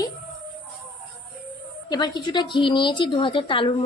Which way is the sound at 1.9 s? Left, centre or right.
Centre.